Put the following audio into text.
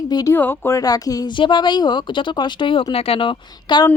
Video করে রাখি, যেভাবেই হোক, যত কষ্টই হোক না কেন, কারণ।